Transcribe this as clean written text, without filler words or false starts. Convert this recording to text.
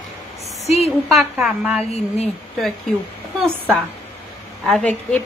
Si ou pa ka marine turkey ou konsa avèk.